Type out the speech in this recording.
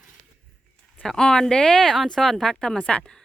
สะออนเด้ ออนซอนผักธรรมชาติ